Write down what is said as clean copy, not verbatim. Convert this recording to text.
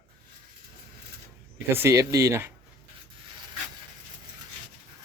นี่ก็ CFD นะ